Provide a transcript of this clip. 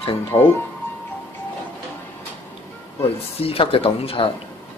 程普，為 C 級嘅董卓。